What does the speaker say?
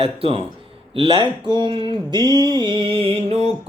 এত লাকুম দীনুকুম।